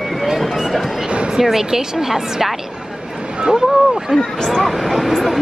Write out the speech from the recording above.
Your vacation has started. Woohoo!